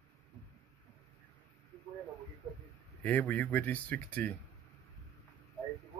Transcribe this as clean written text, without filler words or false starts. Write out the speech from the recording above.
Buyigwe district.